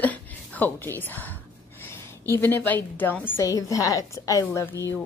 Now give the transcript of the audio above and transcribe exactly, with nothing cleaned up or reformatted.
Oh, jeez. Even if I don't say that I love you.